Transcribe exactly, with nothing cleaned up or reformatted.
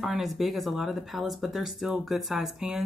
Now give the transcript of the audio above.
Aren't as big as a lot of the palettes, but they're still good size pans.